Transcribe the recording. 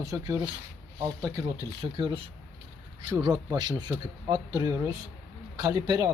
Söküyoruz. Alttaki rotili söküyoruz. Şu rot başını söküp attırıyoruz. Kaliperi.